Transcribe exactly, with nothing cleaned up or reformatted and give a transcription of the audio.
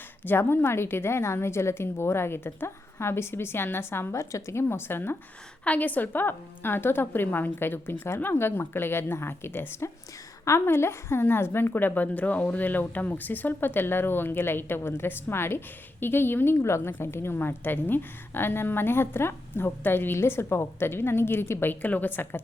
Jamun ಮಾಡಿಟ್ಟಿದ್ದೆ, non veg ಎಲ್ಲ ತಿಂದು bore ಆಗಿತ್ತಂತ. ಬಿಸಿ ಬಿಸಿ ಅನ್ನ ಸಾಂಬಾರು ಜೊತೆಗೆ ಮೊಸರನ್ನ, ಹಾಗೆ ಸ್ವಲ್ಪ ತೋತಾಪುರಿ ಮಾವಿನಕಾಯ್ದು ಉಪ್ಪಿನಕಾಯಿ ಅಲ್ವಾ, ಹಂಗಾಗಿ ಮಕ್ಕಳಿಗೆ ಅದನ್ನ ಹಾಕಿದ್ದೆ ಅಷ್ಟೆ. ಆಮೇಲೆ ನನ್ನ ಹಸ್ಬೆಂಡ್ ಕೂಡ ಬಂದರು, ಅವ್ರದ್ದೆಲ್ಲ ಊಟ ಮುಗಿಸಿ ಸ್ವಲ್ಪ ಹೊತ್ತು ಎಲ್ಲರೂ ಹಂಗೆ ಲೈಟಾಗಿ ಒಂದು ರೆಸ್ಟ್ ಮಾಡಿ ಈಗ ಈವ್ನಿಂಗ್ ವ್ಲಾಗ್ನ ಕಂಟಿನ್ಯೂ ಮಾಡ್ತಾಯಿದ್ದೀನಿ. ನಮ್ಮ ಮನೆ ಹತ್ರ ಹೋಗ್ತಾಯಿದ್ವಿ, ಇಲ್ಲೇ ಸ್ವಲ್ಪ ಹೋಗ್ತಾಯಿದ್ವಿ. ನನಗೆ ಈ ರೀತಿ ಬೈಕಲ್ಲಿ ಹೋಗೋದು ಸಖತ್.